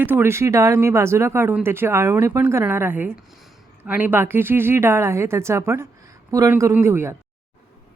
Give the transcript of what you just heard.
थोडीशी डाळ मी बाजूला काढून त्याची आळवणी पण करणार आहे आणि बाकीची जी डाळ आहे त्याचं आपण पुरण करून घेऊयात.